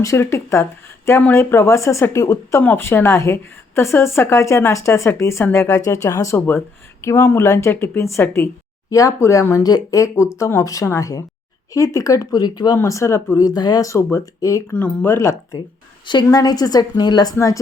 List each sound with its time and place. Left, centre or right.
0.0 s speech: left
1.7 s speech: left
2.6 s speech: left
6.3 s speech: left
7.0 s speech: left
7.7 s speech: left
8.9 s speech: left
9.6 s speech: left
12.7 s speech: left
13.4 s a woman's voice: left
13.8 s speech: left
16.0 s a woman's voice: left